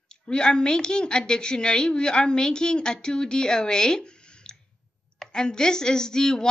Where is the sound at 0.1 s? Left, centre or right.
Left.